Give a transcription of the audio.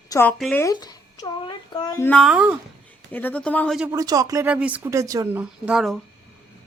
Chocolate. Chocolate. না, এটা তো তোমার হয়েছে পুরো চকলেট আর বিস্কুটের জন্য। ধরো।